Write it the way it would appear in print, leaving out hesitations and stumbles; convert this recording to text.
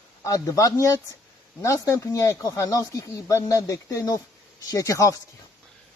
Adwadniec, następnie Kochanowskich i Benedyktynów Sieciechowskich.